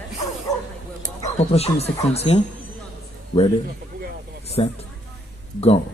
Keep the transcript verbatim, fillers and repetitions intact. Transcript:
Poprosimy sekwencję. Ready, set, go.